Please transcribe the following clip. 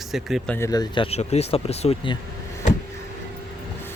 Кріплення для дитячого крісла присутні.